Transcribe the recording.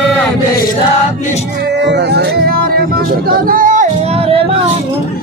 थोड़ा सा।